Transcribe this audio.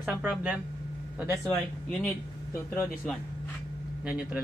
Some problem. So that's why you need to throw this one, the neutral.